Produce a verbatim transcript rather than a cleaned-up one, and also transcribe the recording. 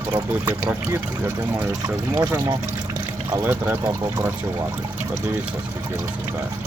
Пробити прохід, я думаю, що зможемо, але треба попрацювати. Подивіться, скільки висипає.